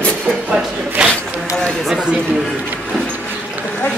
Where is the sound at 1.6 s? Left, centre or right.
Centre.